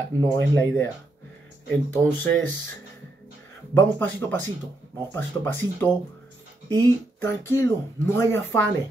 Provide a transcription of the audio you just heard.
No es la idea. Entonces, vamos pasito a pasito, vamos pasito a pasito y tranquilo, no hay afanes.